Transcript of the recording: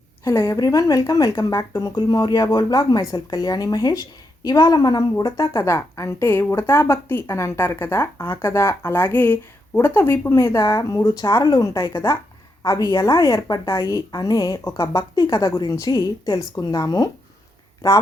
Hello everyone, welcome back to Mukul Maurya world blog. Myself Kalyani Mahesh. ఇవాళ మనం ఉడత కథ అంటే ఉడతా భక్తి అని అంటారు కదా, ఆ కథ, అలాగే ఉడత వీపు మీద 3 చారలు ఉంటాయి కదా, అవి ఎలా ఏర్పడ్డాయి అనే ఒక భక్తి కథ గురించి తెలుసుకుందాము.